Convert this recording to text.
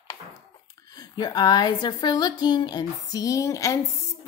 Your eyes are for looking and seeing and